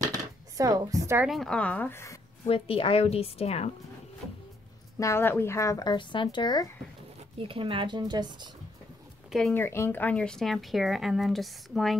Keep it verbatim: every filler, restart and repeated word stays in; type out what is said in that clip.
So starting off with the I O D stamp, now that we have our center, you can imagine just getting your ink on your stamp here and then just lying